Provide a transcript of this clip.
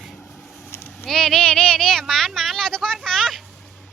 นี่นี่นี่นี่หมานหมานแล้วทุกคนค่ะ